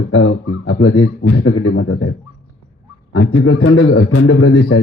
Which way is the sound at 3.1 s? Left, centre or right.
Left.